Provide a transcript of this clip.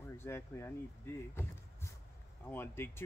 Where exactly I need to dig. I want to dig too.